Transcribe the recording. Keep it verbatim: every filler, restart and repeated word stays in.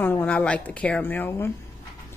Only one I like, the caramel one.